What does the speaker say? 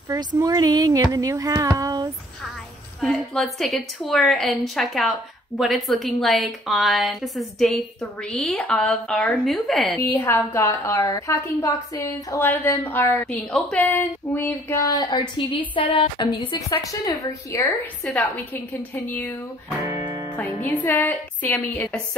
First morning in the new house. Hi. But let's take a tour and check out what it's looking like on, this is day 3 of our move-in. We have got our packing boxes. A lot of them are being opened. We've got our TV set up, a music section over here so that we can continue playing music. Sammy is